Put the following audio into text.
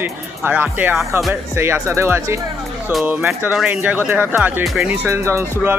আর 8-8 হবে সেই আশাতেও আছি। সো ম্যাচটা তোমরা এনজয় করতে থাকো। আজ ওই ট্রেনিং সেশন যখন শুরু হবে।